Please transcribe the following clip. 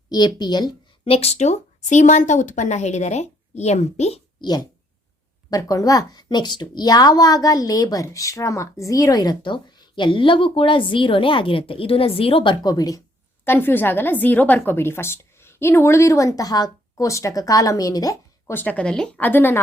APL. Next ಸೀಮಾಂತ ಉತ್ಪನ್ನ ಹೇಳಿದರೆ MPL ಬರ್ಕೊಂಡ್ವಾ? Next ಯಾವಾಗ ಲೇಬರ್, ಶ್ರಮ ಝೀರೋ ಇರುತ್ತೋ ಎಲ್ಲವೂ ಕೂಡ ಝೀರೋನೇ ಆಗಿರುತ್ತೆ. ಇದನ್ನು ಝೀರೋ ಬರ್ಕೋಬಿಡಿ, ಕನ್ಫ್ಯೂಸ್ ಆಗಲ್ಲ. Zero ಬರ್ಕೋಬಿಡಿ first. ಇನ್ನು ಉಳಿದಿರುವಂತಹ ಕೋಷ್ಟಕ ಕಾಲಮ್ ಏನಿದೆ ಕೋಷ್ಟಕದಲ್ಲಿ ಅದನ್ನು.